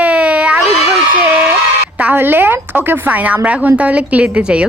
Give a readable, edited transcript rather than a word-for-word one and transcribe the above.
আবিদ বলছে। তাহলে okay fine, আমরা এখন তাহলে ক্লেতে যাই।